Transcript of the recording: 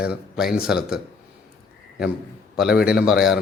Plain സ്ഥലത്ത് ഞാൻ പല വീഡിയോയിലും പറയാറുണ്ട്.